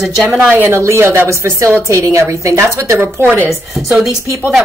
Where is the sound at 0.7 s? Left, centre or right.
Right.